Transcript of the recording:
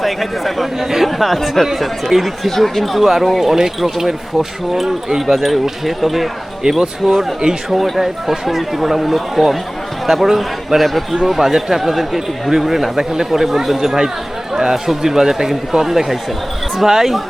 আচ্ছা আচ্ছা আচ্ছা। এই দিক থেকেও কিন্তু আরো অনেক রকমের ফসল এই বাজারে ওঠে, তবে এবছর এই সময়টায় ফসল তুলনামূলক কম। তারপরেও মানে আপনার পুরো বাজারটা আপনাদেরকে একটু ঘুরে ঘুরে না দেখালে পরে বলবেন যে ভাই সবজির বাজারটা কিন্তু কম দেখাইছেন। ভাই।